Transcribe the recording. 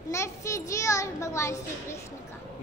नरसिंह जी और भगवान श्री कृष्ण का।